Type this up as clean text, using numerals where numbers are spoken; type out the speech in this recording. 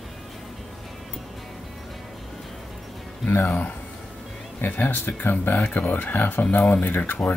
Now, it has to come back about half a millimeter toward